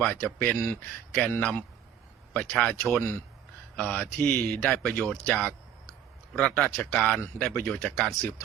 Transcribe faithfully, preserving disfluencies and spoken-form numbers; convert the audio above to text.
ว่าจะเป็นแกนนำ ประชาชน ที่ได้ประโยชน์จาก รัฐราชการได้ประโยชน์จากการสืบ